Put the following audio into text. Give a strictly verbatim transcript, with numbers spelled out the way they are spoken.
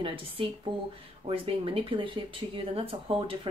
know, deceitful or is being manipulative to you, then that's a whole different